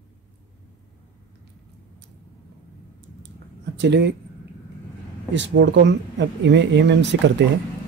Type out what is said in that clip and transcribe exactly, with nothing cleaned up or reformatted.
अब चलिए इस बोर्ड को हम अब M M C करते हैं।